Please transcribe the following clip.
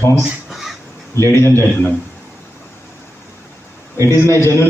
Ladies and gentlemen, it is my genuine